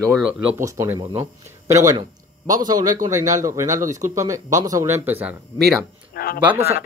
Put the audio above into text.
Luego lo posponemos, ¿no? Pero bueno, vamos a volver con Reinaldo. Reinaldo, discúlpame, vamos a volver a empezar. Mira,